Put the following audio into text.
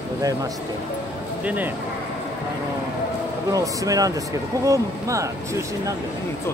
ございまして、でね、僕のおすすめなんですけど、ここまあ中心なんだよね。うん、そう。